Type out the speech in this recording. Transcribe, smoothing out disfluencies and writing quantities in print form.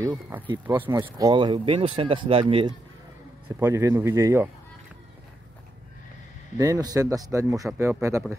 Viu? Aqui próximo à escola, viu? Bem no centro da cidade mesmo. Você pode ver no vídeo aí, ó. Bem no centro da cidade de Morro Chapéu, perto da